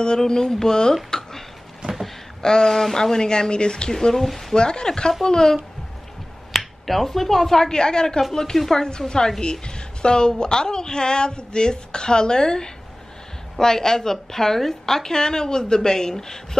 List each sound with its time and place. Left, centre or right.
0.2 s a woman's voice: centre
2.4 s a woman's voice: left
3.9 s a woman's voice: centre
4.6 s a woman's voice: left
6.5 s a woman's voice: centre
8.8 s a woman's voice: left